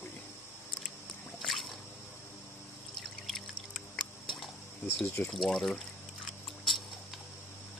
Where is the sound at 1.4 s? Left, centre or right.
Centre.